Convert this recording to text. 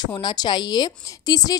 होना चाहिए। तीसरी।